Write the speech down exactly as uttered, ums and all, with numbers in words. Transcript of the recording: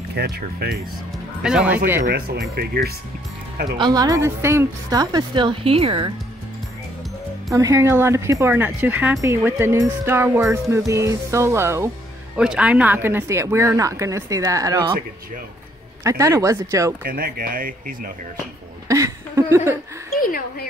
Catch her face. It's almost like, like the wrestling figures. A lot of the same stuff is still here. I'm hearing a lot of people are not too happy with the new Star Wars movie Solo, which I'm not going to see it. We're not going to see that at all. It looks like a joke. I thought it was a joke. And that guy, he's no Harrison Ford. He no.